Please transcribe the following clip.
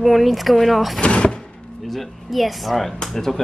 Warning's going off. Is it? Yes. All right, it's okay.